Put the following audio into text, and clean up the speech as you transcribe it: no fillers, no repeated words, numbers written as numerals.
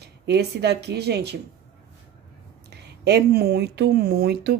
Esse daqui, gente, é muito, muito